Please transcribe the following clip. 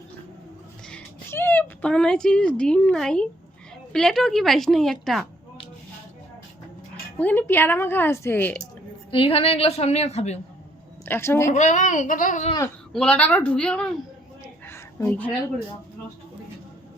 কি বানাইছিস? ডিম নাই, প্লেটও কি পাইস নাই একটা? ওখানে পেয়ারা মাখা আছে। এইখানে এগুলো সব নিয়ে খাবি। একসঙ্গে। গলাটা করে ঢুকিয়ে ভাইরাল করে দাও, রোস্ট করে।